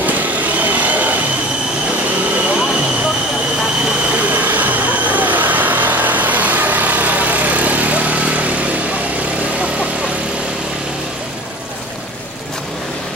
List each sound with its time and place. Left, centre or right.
0.6 s train: right
4.3 s vehicle: right